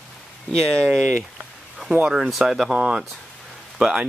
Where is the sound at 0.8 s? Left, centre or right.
Centre.